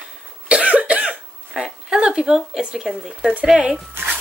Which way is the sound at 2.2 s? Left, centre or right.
Centre.